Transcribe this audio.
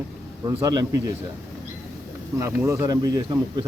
2 సార్లు ఎంపీ చేశా. నాకు మూడోసారి ఎంపీ చేసినా 30.